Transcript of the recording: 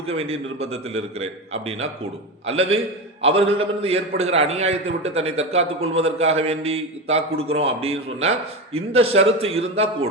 வேண்டிய நிர்பந்தத்தில் இருக்கிறேன் அப்படின்னா கூடும். அல்லது அவர்களிடமிருந்து ஏற்படுகிற அநியாயத்தை விட்டு தன்னை தற்காத்துக் கொள்வதற்காக வேண்டி தான் கொடுக்கிறோம் அப்படின்னு சொன்னா இந்த ஷரத்து இருந்தா கூடும்.